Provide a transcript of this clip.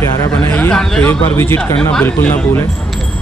प्यारा बना है ये, तो एक बार विजिट करना बिल्कुल ना भूलें।